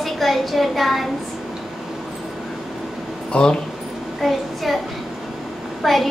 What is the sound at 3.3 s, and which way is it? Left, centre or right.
Speech, left.